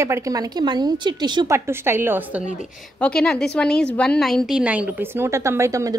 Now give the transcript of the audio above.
ఇప్పటికి మనకి మంచి టిష్యూ పట్టు స్టైల్లో వస్తుంది ఇది. ఓకేనా? This one is 199 rupees, 199.